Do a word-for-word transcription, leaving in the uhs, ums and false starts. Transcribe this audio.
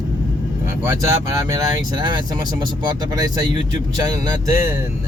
Mga WhatsApp, maraming maraming salamat sa mga sumusuporta pa rin sa YouTube channel natin.